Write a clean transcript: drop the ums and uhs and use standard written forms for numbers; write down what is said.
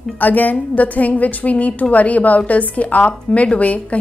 Again, the thing which we need to worry about is कि आप midway.